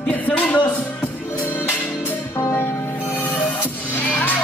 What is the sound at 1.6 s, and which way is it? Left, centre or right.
Music, left.